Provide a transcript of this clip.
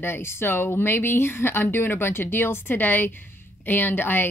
So maybe I'm doing a bunch of deals today and I